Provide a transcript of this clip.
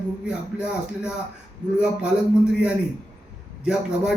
पूर्वी आपल्या असलेल्या मुलगा पालकमंत्री यांनी ज्या प्रभाग.